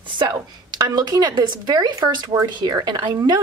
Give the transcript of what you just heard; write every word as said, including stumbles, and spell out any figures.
So I'm looking at this very first word here, and I notice